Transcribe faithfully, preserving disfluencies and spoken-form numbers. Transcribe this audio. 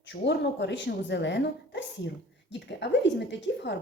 Чорну, коричневу, зелену та сіру. Дітки, а ви візьмете ті фарби,